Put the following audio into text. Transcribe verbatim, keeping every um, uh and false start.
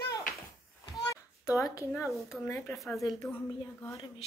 Tô aqui na luta, né, pra fazer ele dormir agora, minha